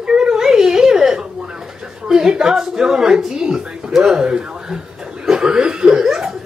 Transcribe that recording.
Threw it away. He ate it. It's still in my teeth. Yeah. What is this?